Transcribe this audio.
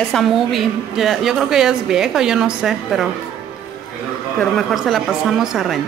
Esa movie, yo creo que ya es vieja, yo no sé, pero mejor se la pasamos a rentar.